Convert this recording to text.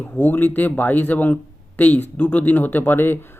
হুগলিতে 22 এবং 23 দুটো দিন হতে পারে।